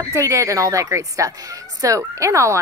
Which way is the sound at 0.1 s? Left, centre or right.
Right.